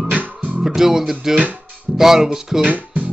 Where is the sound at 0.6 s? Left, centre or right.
Centre.